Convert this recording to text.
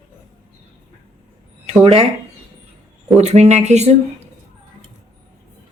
થોડા કોથમીર નાખીશું.